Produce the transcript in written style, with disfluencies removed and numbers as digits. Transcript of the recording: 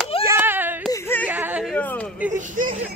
Yes, yes.